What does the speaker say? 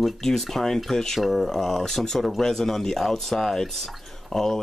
Would use pine pitch or some sort of resin on the outsides all the way.